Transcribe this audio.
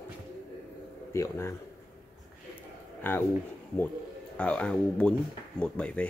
Tiểu Nam AU1 AU417V.